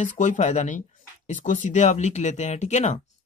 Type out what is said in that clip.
से कोई फायदा नहीं, इसको सीधे आप लिख लेते हैं, ठीक है ना।